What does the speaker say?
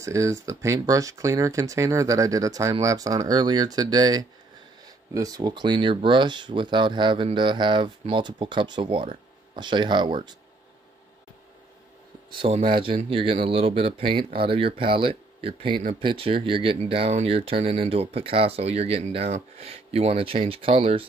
This is the paintbrush cleaner container that I did a time lapse on earlier today. This will clean your brush without having to have multiple cups of water. I'll show you how it works. So imagine you're getting a little bit of paint out of your palette. You're painting a picture, you're getting down, you're turning into a Picasso, you're getting down. You want to change colors.